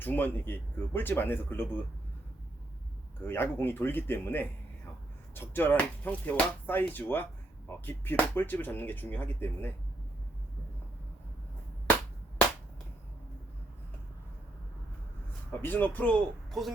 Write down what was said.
주머니 이게 그 볼집 안에서 글러브 그 야구공이 돌기 때문에 적절한 형태와 사이즈와 깊이로 볼집을 잡는 게 중요하기 때문에 미즈노 프로 포스.